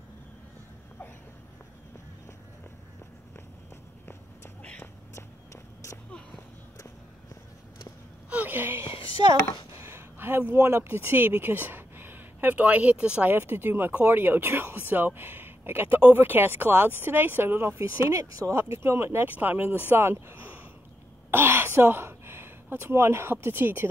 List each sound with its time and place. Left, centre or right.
5.1 s walk: left
8.3 s a sound: right
9.8 s speech: right; by 13.3 s centre
13.3 s speech: right
19.9 s speech: right